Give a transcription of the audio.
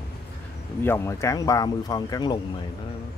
Dòng này cán 30 phân, cán lùn này nó.